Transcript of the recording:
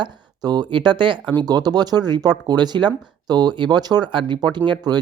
তো এটাতে আমি গত বছর রিপোর্ট করেছিলাম, তো এবছর আর রিপোর্টিংয়ের প্রয়োজন।